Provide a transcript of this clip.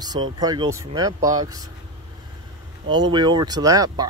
So it probably goes from that box all the way over to that box.